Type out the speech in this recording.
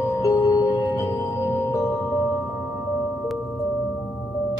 (no speech)